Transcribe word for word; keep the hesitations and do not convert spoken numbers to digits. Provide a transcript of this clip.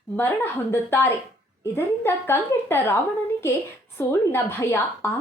ಮರಣ ಹೊಂದುತ್ತಾರೆ. ಇದರಿಂದ ಕಂಗೆಟ್ಟ ರಾವಣನಿಗೆ ಸೋಲಿನ ಭಯ.